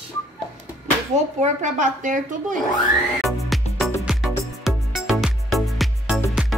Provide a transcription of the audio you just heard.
E vou pôr pra bater tudo isso.